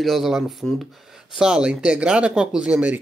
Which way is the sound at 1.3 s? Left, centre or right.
Right.